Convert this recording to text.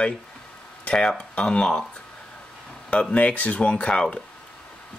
Tap unlock. Up next is one called